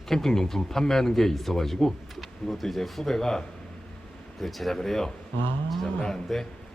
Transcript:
캠핑 용품 판매하는 게 있어가지고 이것도 이제 후배가 그 제작을 해요. 아. 제작을 하는데.